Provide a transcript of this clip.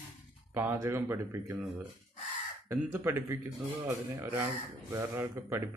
പാചകം പഠിപ്പിക്കുന്നത്, എന്ത് പഠിപ്പിക്കുന്നതോ അതിനെ ഒരാൾ വേറൊരാൾക്ക്.